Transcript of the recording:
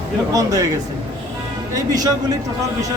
মুখ বন্ধ হয়ে গেছে। এই বিষয়গুলি টোটাল বিষয়।